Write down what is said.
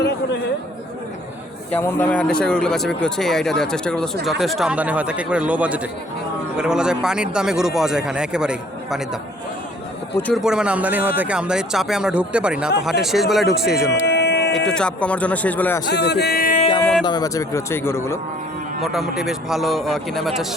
কেমন দামে হাড্ডিসার গরুগুলো বেচা বিক্রি হচ্ছে এই আইডিয়া দেওয়ার চেষ্টা করবো দর্শক। যথেষ্ট আমদানি হয় থাকে, একেবারে লো বাজেটে, এবারে বলা যায় পানির দামে গরু পাওয়া যায় এখানে, একেবারেই পানির দাম। তো প্রচুর পরিমাণে আমদানি হয়ে থাকে, আমদানির চাপে আমরা ঢুকতে পারি না, তো হাটের শেষ বেলায় ঢুকছি, এই জন্য একটু চাপ কমার জন্য শেষ বেলায় আসছি। দেখি কেমন দামে বেচা বিক্রি হচ্ছে এই গরুগুলো। মোটামুটি বেশ ভালো কিনা বেচা।